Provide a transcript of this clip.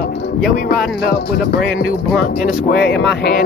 Yeah, we riding up with a brand new blunt and a square in my hand.